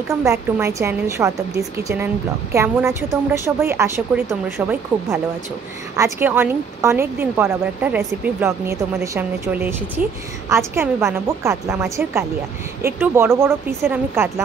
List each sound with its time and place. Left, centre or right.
0.2 s speech: centre